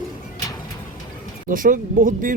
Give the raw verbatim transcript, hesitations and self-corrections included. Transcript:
দর্শক, বহুত দিন।